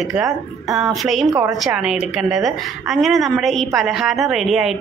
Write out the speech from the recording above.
എടുക്കുക. ഫ്ലെയിം കുറച്ചാണ് എടുക്കേണ്ടത്. അങ്ങനെ നമ്മുടെ ഈ പലഹാരം റെഡി ആയിട്ട്.